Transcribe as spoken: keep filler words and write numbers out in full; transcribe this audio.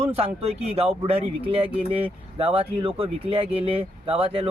सांगतोय की गाव पुढारी विकल्या गेले, गावातली लोक विकल्या गेले, गावातल्या.